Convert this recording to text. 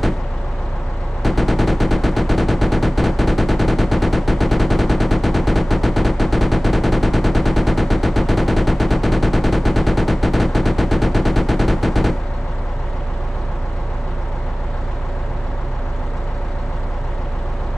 (no speech)